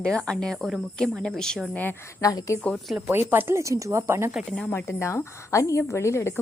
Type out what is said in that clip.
அண்ணன் ஒரு முக்கியமான விஷயம்னு, நாளைக்கு கோர்ட்டில் போய் 10 லட்சம் ரூபா பணம் கட்டினா மட்டும்தான் அண்ணியை வெளியில் எடுக்க.